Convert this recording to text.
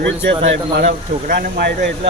છે સાહેબ, મારા છોકરાને માર્યો એટલે.